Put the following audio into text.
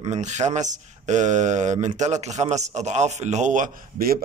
من 3 ل5 أضعاف اللي هو بيبقى.